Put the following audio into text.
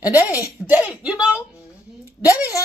And they you know, they didn't.